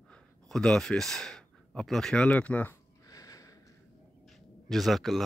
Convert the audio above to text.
खुदा हाफिज़, अपना ख्याल रखना। जज़ाकल्लाह।